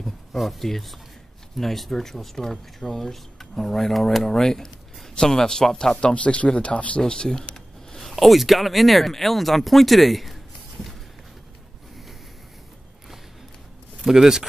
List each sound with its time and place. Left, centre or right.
0.0 s speech: centre
4.2 s speech: centre
5.9 s speech: left
7.0 s a sound: centre
8.1 s speech: centre
14.0 s speech: centre